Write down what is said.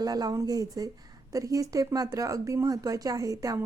लावून घ्यायचे. तर ही स्टेप मात्र अगदी महत्त्वाची आहे, त्यामुळे.